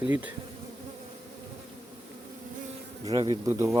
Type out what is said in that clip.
Лід вже відбудував.